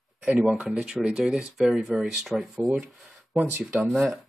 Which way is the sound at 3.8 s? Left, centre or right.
Centre.